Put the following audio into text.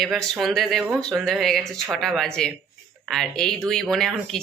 এবার সন্ধে দেবো, সন্ধে হয়ে গেছে, 6টা বাজে। আর এই দুই বোনে এখন কি।